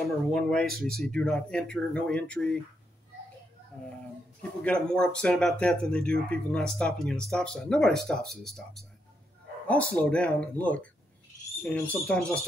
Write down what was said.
Are one way, so you see do not enter, no entry. People get more upset about that than they do people not stopping at a stop sign. Nobody stops at a stop sign. I'll slow down and look, and sometimes I'll stop.